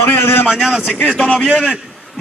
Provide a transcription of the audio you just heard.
Morir el día de mañana si Cristo no viene.